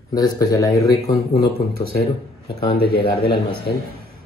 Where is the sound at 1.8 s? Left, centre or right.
Left.